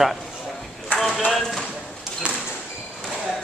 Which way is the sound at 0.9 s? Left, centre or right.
Centre.